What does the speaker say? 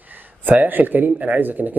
فيا أخي الكريم أنا عايزك انك.